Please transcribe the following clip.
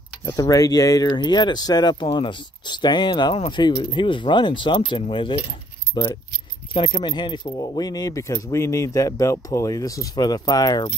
Got the radiator. He had it set up on a stand. I don't know if he was running something with it, but it's going to come in handy for what we need because we need that belt pulley. This is for the fire.